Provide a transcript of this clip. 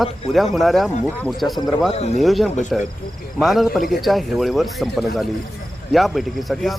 उद्या होणाऱ्या मूक मोर्चासंदर्भात नियोजन बैठक महानगरपालिकेच्या हिरवळीवर संपन्न झाली. या बैठकीसाठी.